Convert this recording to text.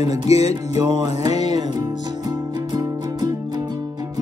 Get your hands.